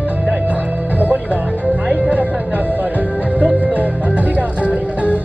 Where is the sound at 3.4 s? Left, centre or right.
Right.